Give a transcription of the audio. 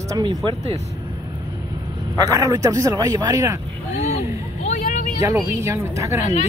Están muy fuertes. Agárralo y sí se lo va a llevar, mira. Oh, ya lo vi. Ya lo vi, ya lo está grande.